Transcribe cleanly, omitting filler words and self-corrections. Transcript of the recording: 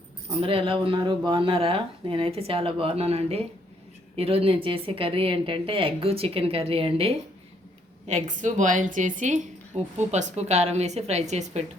అందరూ ఎలా ఉన్నారు? బాగున్నారా? నేనైతే చాలా బాగున్నానండి. ఈరోజు నేను చేసే కర్రీ ఏంటంటే egg chicken curry అండి. ఎగ్స్ బాయిల్ చేసి ఉప్పు, పసుపు, కారం వేసి ఫ్రై చేసి పెట్టు.